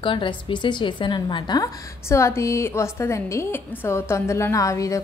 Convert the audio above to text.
Corn రెసిపీసే చేశాను అనమాట. So అది వస్తుందండి. సో తొందరలోనే ఆ వీడియో.